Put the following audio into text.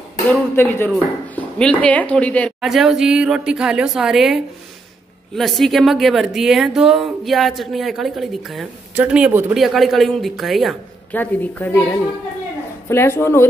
जरूर तभी जरूर। मिलते हैं थोड़ी देर। आ जाओ जी, रोटी खा लो सारे। लस्सी के मग्गे भर दिए हैं दो। या चटनी आई काली काली दिखा है, चटनी है बहुत बढ़िया, काली काली यूं दिखा है, या क्या थी दिखा है बेरा नहीं। फ्लैश ऑन हो।